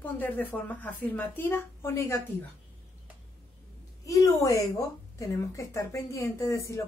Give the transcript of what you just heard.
Responder de forma afirmativa o negativa. Y luego tenemos que estar pendientes de si lo